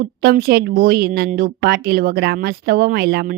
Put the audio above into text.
उत्तम शेठ भोईर, नंदू पाटील व ग्रामस्थ व महिला.